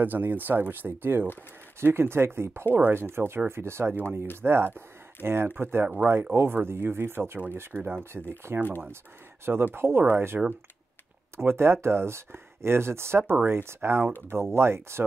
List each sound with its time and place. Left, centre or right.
0.0 s speech: right